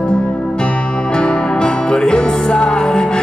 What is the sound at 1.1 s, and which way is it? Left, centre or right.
Music, left.